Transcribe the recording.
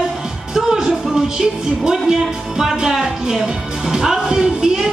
Тоже получить сегодня подарки. Алтынбек.